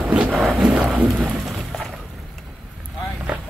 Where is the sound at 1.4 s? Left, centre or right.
Centre.